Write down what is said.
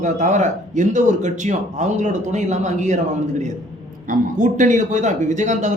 தவிர எந்த ஒரு கட்சியும் அவங்களோட துணை இல்லாமல் அங்கீகாரம் வாங்கினது கிடையாது. ஆமாம். கூட்டணியில போய் தான் இப்போ விஜயகாந்த்.